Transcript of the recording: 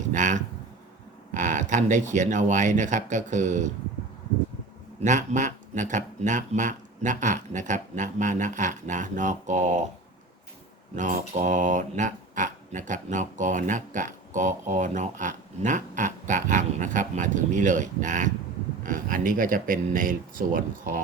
นะ ท่านได้เขียนเอาไว้นะครับก็คือ นะมะนะครับนะมะนะอะนะครับนะมะนะอะนะนก นกนะอะนะครับนกนะกะกอนอะนะอะกะอังนะครับมาถึงนี้เลยนะ อันนี้ก็จะเป็นในส่วนของ